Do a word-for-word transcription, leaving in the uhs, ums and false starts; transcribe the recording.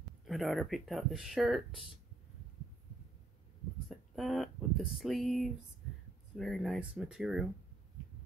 My daughter picked out this shirt. Looks like that with the sleeves. It's very nice material.